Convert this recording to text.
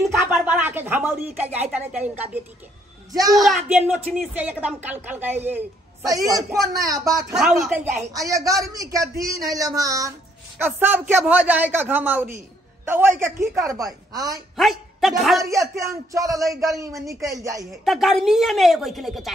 इनका बड़बड़ा के घमौरी कल जाए तने इनका बेटी के पूरा दिन नोचनी से एकदम कल कल गए ये। सही कोन नया बात है? घाव निकल जाए। आ ये गर्मी के दिन है लम्हान का सबके भ जाए का घमौरी, त ओइ के की करबै? आय है त घर तेहन चलल है, गर्मी में निकल जाय है। त गर्मीए में एगो के लेके।